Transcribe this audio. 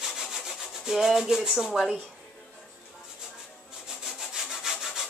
Yeah, give it some welly.